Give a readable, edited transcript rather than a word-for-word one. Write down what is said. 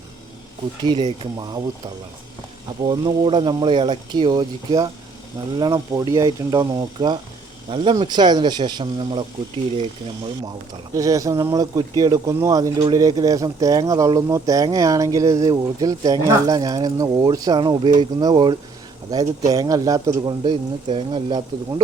കുറ്റിയിലേക്ക് മാവ് തള്ളണം. അപ്പോൾ ഒന്നുകൂടെ നമ്മൾ ഇളക്കി യോജിക്കുക. നല്ലോണം പൊടിയായിട്ടുണ്ടോ നോക്കുക. നല്ല മിക്സായതിന്റെ ശേഷം നമ്മളെ കുറ്റിയിലേക്ക് നമ്മൾ മാവ് തള്ളണം. അതിന് ശേഷം നമ്മൾ കുറ്റിയെടുക്കുന്നു. അതിന്റെ ഉള്ളിലേക്ക് ലേശം തേങ്ങ തള്ളുന്നു. തേങ്ങയാണെങ്കിൽ ഇത് ഒറിജിനൽ തേങ്ങയല്ല, ഞാനിന്ന് ഓട്സാണ് ഉപയോഗിക്കുന്നത്. അതായത് തേങ്ങ അല്ലാത്തത് കൊണ്ട്, ഇന്ന് തേങ്ങ അല്ലാത്തത് കൊണ്ട്.